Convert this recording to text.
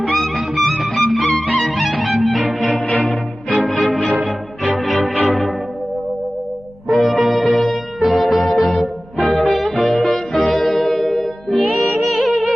ஏழேழு.